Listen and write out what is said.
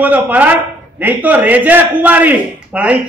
તો પરાણ, નહીં તો રેજે કુંવારી. પણ અહીં.